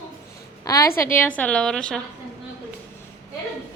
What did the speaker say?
আচ্ছা ঠিক আছে, আল্লাহ ভরসা।